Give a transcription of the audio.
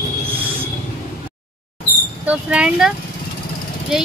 तो फ्रेंड।